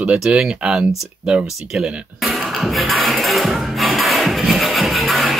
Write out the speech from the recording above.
What they're doing, and they're obviously killing it.